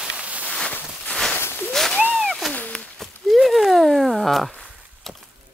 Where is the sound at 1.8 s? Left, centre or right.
Centre.